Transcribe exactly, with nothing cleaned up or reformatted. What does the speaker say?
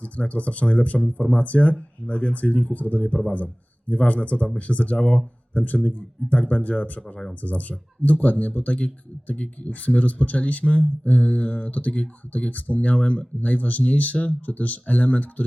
Witryna, która dostarcza najlepszą informację i najwięcej linków, które do niej prowadzą. Nieważne, co tam by się zadziało, ten czynnik i tak będzie przeważający zawsze. Dokładnie, bo tak jak, tak jak w sumie rozpoczęliśmy, yy, to tak jak, tak jak wspomniałem, najważniejszy, czy też element, który